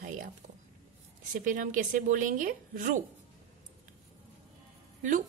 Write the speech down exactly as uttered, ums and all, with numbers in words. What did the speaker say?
आपको। इसे फिर हम कैसे बोलेंगे? रू, लू।